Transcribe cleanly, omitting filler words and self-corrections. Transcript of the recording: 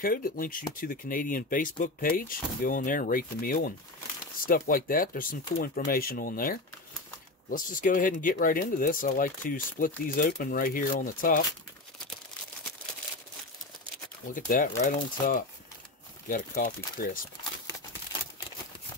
Code that links you to the Canadian Facebook page. You can go on there and rate the meal and stuff like that. There's some cool information on there. Let's just go ahead and get right into this. I like to split these open right here on the top. Look at that, right on top. Got a Coffee Crisp.